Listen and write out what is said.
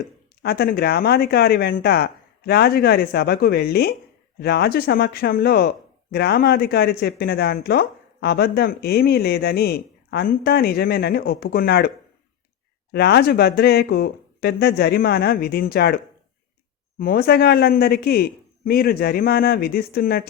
అతను గ్రామాధికారి వెంట రాజుగారి సభకు వెళ్ళి రాజు సమక్షంలో గ్రామాధికారి చెప్పిన దాంట్లో అబద్ధం ఏమీ లేదని, అంతా నిజమేనని ఒప్పుకున్నాడు. రాజు భద్రయ్యకు పెద్ద జరిమానా విధించాడు. మోసగాళ్ళందరికీ మీరు జరిమానా విధిస్తున్నట్లు.